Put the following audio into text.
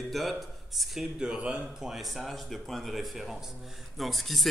Dot script de run.sh de point de référence. Donc, ce qui s'est